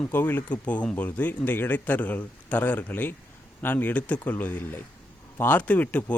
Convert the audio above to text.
கோவிலுக்கு போகும்பொழுது இந்த இடைத்தரகர்களை நான் எடுத்துக்கொள்வதில்லை. பார்த்துவிட்டு.